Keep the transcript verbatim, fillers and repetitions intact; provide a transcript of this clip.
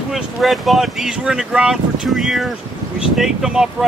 Twist redbud. These were in the ground for two years. We staked them up right.